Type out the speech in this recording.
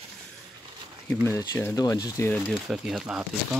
كيف ما تشاهدوا هاد الجزيرة ديال فاكهة العاطفة.